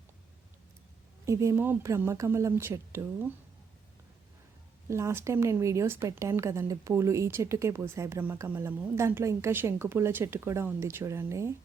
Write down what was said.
ఇదేమో బ్రహ్మకమలం చెట్టు. Last time నేను వీడియోస్ పెట్టాను కదండి, పూలు ఈ చెట్టుకే పూసాయి బ్రహ్మకమలము. దాంట్లో ఇంకా శంకుపూల చెట్టు కూడా ఉంది చూడండి.